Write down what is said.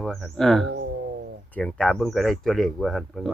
ว่าซั่น เออ เถียงตาเบิ่งก็ได้ตัวเลขว่าซั่นเพิ่นว